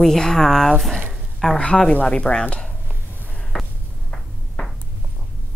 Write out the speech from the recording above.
We have our Hobby Lobby brand.